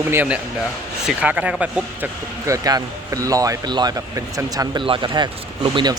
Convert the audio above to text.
ลูมิเนียมเนี่ยเดี๋ยวสินค้ากระแทกเข้าไปปุ๊บจะเกิดการเป็นรอยแบบเป็นชั้นๆเป็นรอยกระแทกอลูมิเนียม